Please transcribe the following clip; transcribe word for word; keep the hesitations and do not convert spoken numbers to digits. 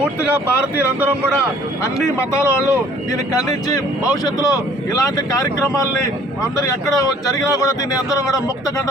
పూర్తిగా భారతీయులందరం కూడా అన్ని మతాల వాళ్ళు దీన్ని ఖండించి భవిష్యత్తులో ఇలాంటి కార్యక్రమాల్ని అందరూ ఎక్కడ జరిగినా కూడా దీన్ని అందరం కూడా ముక్త.